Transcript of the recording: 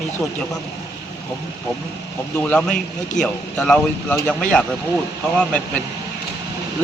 มีส่วนเกี่ยวข้อง ผมดูแล้วไม่เกี่ยว แต่เรายังไม่อยากไปพูด เพราะว่ามันเป็น